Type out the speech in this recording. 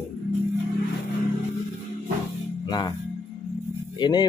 Nah, ini